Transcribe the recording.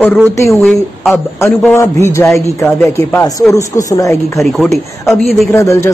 और रोते हुए अब अनुपमा भी जाएगी काव्या के पास और उसको सुनाएगी खरी खोटी। अब ये देखना दिलचस्प।